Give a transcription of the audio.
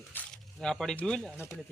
આ પડી ડૂલ અને પેલી.